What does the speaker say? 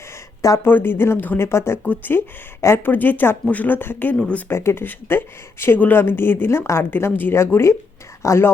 তারপর দিয়ে দিলাম ধনে পাতা কুচি। এরপর যে চাট মশলা থাকে নুডলস প্যাকেটের সাথে সেগুলো আমি দিয়ে দিলাম। আর দিলাম জিরা গুঁড়ি আর।